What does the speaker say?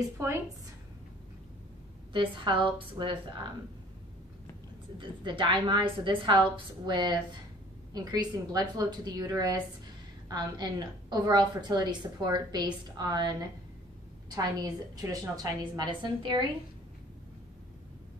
Points. This helps with the Daimai, so this helps with increasing blood flow to the uterus and overall fertility support based on traditional Chinese medicine theory.